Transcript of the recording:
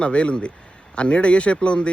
నా వేలుంది. ఆ నీడ ఏ షేప్లో ఉంది?